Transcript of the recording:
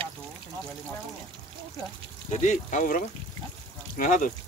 Jadi kamu berapa? 91.